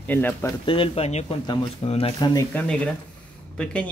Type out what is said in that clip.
En la parte del baño contamos con una caneca negra pequeñita.